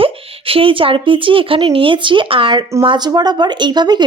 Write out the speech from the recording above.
সেই 4 পিসই এখানে নিয়েছি আর মাঝ বরাবর এইভাবে।